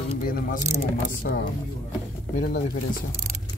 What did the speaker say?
Viene más como más, miren la diferencia.